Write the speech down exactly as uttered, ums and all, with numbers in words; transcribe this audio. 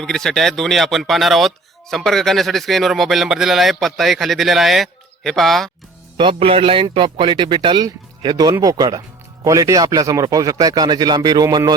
विक्रीसाठी आहेत. दोन्ही आपण पाहणार आहोत. संपर्क करण्यासाठी स्क्रीनवर मोबाईल नंबर दिलेला आहे, पत्ताही खाली दिलेला आहे. हे पहा, top blood line, top quality Beetal. हे दोन बोकड क्वालिटी आपल्या समोर पाहू शकताय. कानाची लांबी, रोमन.